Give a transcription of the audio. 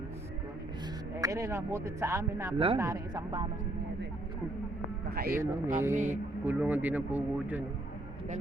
Eh, ere, nabutit sa amin na Wala. rin isang banos nere. Ayan, oh, Nakaipon may kami. kulungan din ng pugo dyan. Oh.